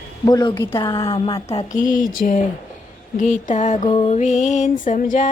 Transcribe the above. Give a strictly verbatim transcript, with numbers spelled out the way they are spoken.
બોલો ગીતા માતા કી જય. ગીતા ગોવિંદ સમજા.